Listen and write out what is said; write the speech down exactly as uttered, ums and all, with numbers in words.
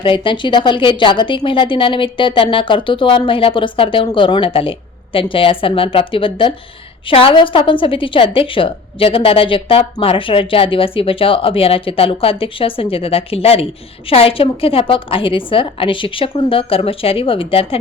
प्रयत्नांची दखल घेत जागतिक महिला दिनानिमित्त त्यांना कर्तृत्ववान महिला पुरस्कार देऊन गौरवण्यात आले. त्यांच्या या सन्मान प्राप्तीबद्दल शाळा व्यवस्थापन समितीचे अध्यक्ष जगनदादा जगताप, महाराष्ट्र राज्य आदिवासी बचाव अभियानाचे तालुका अध्यक्ष संजयदादा खिल्लारी, शाळेचे मुख्याध्यापक आहिरे सर आणि शिक्षकवृंद, कर्मचारी व विद्यार्थ्यांनी.